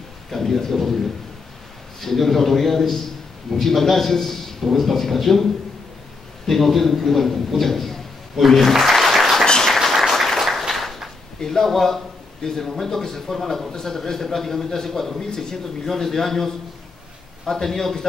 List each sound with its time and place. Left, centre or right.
0.3 s speech: centre
2.0 s a man's voice: centre
8.4 s applause: centre
9.5 s a sound: centre
9.8 s applause: centre
10.7 s a sound: centre
11.3 s speech: centre
15.1 s speech: centre